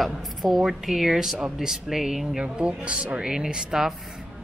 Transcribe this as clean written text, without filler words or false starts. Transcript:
Four tiers of displaying your books or any stuff.